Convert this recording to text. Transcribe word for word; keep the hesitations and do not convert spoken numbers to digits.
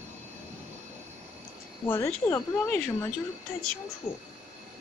我的这个不知道为什么就是不太清楚。